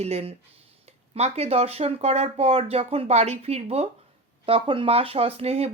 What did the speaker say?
দিলেন। মাকে দর্শন করার পর যখন বাড়ি ফিরব তখন মা সস্নেহে।